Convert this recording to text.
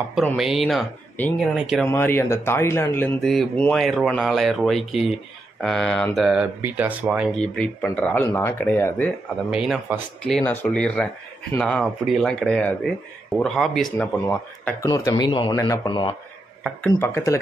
அப்புறம் மெயினாக நீங்கள் நினைக்கிற மாதிரி அந்த தாய்லாண்ட்லேருந்து 3000 ரூபா 4000 ரூபாய்க்கு அந்த பீட்டாஸ் வாங்கி ப்ரீட் பண்ணுற ஆள் நான் கிடையாது. அதை மெயினாக ஃபஸ்ட்லேயே நான் சொல்லிடுறேன், நான் அப்படியெல்லாம் கிடையாது. ஒரு ஹாபியஸ்ட் என்ன பண்ணுவான், டக்குன்னு ஒருத்தன் மீன் வாங்கணுன்னா என்ன பண்ணுவான், டக்குன்னு பக்கத்தில்.